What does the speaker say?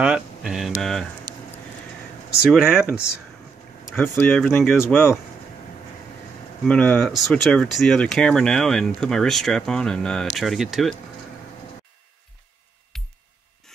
Hot and see what happens. Hopefully everything goes well. I'm gonna switch over to the other camera now and put my wrist strap on and try to get to it.